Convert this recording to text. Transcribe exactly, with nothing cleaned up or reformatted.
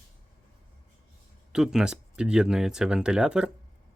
Тут у нас під'єднується вентилятор.